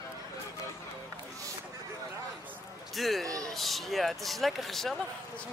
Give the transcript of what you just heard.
Dus ja, het is lekker gezellig. Het is een